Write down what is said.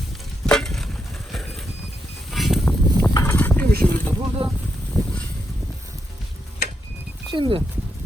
Gümüşümüz de burada. Şimdi.